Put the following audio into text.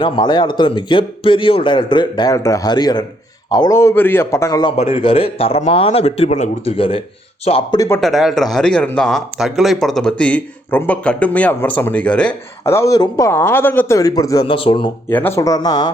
மலையாளத்தில் மிகப்பெரிய ஒரு டைரக்டர் ஹரிஹரன். அவ்வளோ பெரிய படங்கள்லாம் பண்ணியிருக்காரு, தரமான வெற்றி படங்களை கொடுத்துருக்காரு. ஸோ அப்படிப்பட்ட டைரக்டர் ஹரிஹரன் தான் தக்லை படத்தை பற்றி ரொம்ப கடுமையாக விமர்சனம் பண்ணியிருக்காரு. அதாவது ரொம்ப ஆதங்கத்தை வெளிப்படுத்துதான் தான் சொல்லணும். என்ன சொல்கிறாருன்னா,